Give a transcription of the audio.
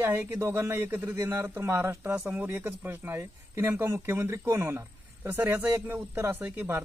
आहे की दोघांना एकत्रित येणार तर महाराष्ट्रासमोर एकच प्रश्न आहे की नेमका मुख्यमंत्री कोण होणार. तर सर, ह्याचं एकमेव उत्तर असं आहे की भारत.